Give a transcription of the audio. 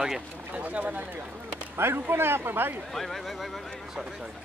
भाई रुको ना यहाँ पे भाई। भाई भाई भाई भाई भाई। Sorry sorry.